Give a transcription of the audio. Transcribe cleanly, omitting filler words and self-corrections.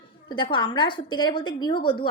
তো দেখো আমরা সত্যিকারে বলতে গৃহবধূ।